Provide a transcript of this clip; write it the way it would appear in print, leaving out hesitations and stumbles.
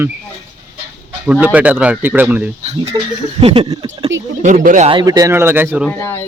ಗುಂಡ್ಲುಪೇಟೆ ಹತ್ರ ಟೀ ಕುಡಿಯಕ್ಕೆ ಬಂದಿದ್ದೀವಿ. ಇವ್ರು ಬರೀ ಆಯ್ಬಿಟ್ಟು ಏನು ಹೇಳಲ್ಲ ಗಾಯ್ಸ್ ಇವರು.